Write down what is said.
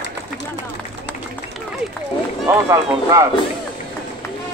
Vamos a almorzar.